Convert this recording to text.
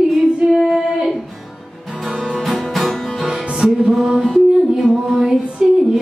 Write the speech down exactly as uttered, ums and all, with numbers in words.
День. Сегодня не мой день.